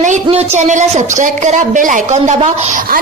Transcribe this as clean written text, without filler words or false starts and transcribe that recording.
जनहित न्यूज चॅनेलला सबस्क्राईब करा, बेल आयकॉन दाबा.